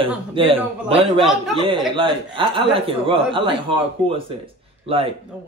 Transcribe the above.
Yeah, over, like, bunny rabbit. Yeah, like I like it rough. I like hardcore sex. Like.